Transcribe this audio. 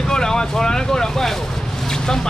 个人啊，带人个人买无？300。